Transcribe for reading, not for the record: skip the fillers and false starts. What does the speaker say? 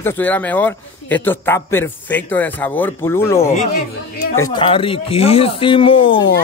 Esto estuviera mejor. Esto está perfecto de sabor, Pululo. Está riquísimo.